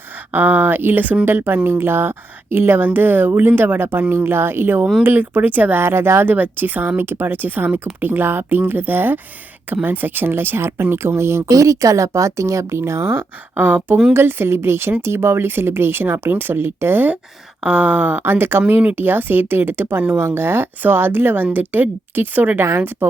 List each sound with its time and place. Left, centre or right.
0.3 s speech: right
5.8 s speech: right
6.2 s speech: right
17.6 s a sound: right
18.2 s speech: right